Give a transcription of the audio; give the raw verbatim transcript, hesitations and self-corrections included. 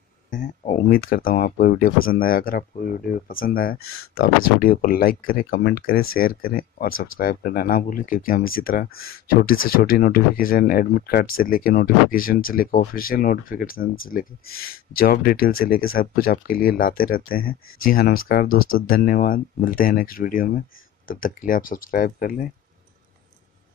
हैं। और उम्मीद करता हूँ आपको वीडियो पसंद आया। अगर आपको वीडियो पसंद आया तो आप इस वीडियो को लाइक करें, कमेंट करें, शेयर करें और सब्सक्राइब करना ना भूलें, क्योंकि हम इसी तरह छोटी से छोटी notification, admit card से लेके नोटिफिकेशन से लेके ऑफिशियल नोटिफिकेशन से लेके जॉब डिटेल से लेके सब कुछ आपके लिए लाते रहते हैं। जी हाँ, नमस्कार दोस्तों, धन्यवाद। मिलते हैं नेक्स्ट वीडियो में, तब तक के लिए आप सब्सक्राइब कर लें।